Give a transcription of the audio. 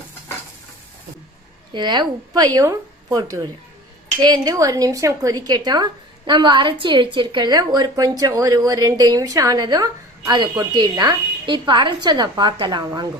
இதில் உப்பையும் போட்டு விடு. சேர்ந்து ஒரு நிமிஷம் கொதிக்கட்டும். நம்ம அரைச்சி வச்சிருக்கிறத ஒரு கொஞ்சம் ஒரு 2 நிமிஷம் ஆனதும் அதை கொட்டிடலாம். இப்போ அரைச்சதை பார்க்கலாம் வாங்க.